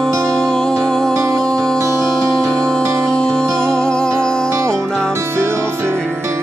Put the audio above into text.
I'm filthy.